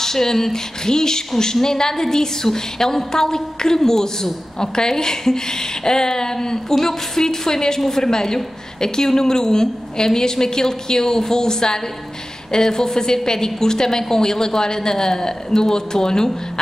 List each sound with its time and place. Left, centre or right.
0.0 s a woman's voice: centre